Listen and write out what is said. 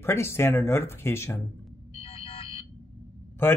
Pretty standard notification. But